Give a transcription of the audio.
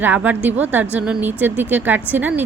Rubber দিব, তার জন্য নিচের দিকে কাটছি না।